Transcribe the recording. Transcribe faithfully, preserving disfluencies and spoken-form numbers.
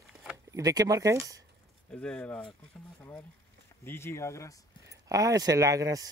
¿De qué marca es? Es de la, ¿cómo se llama esa madre? D G Agras. Ah, es el Agras.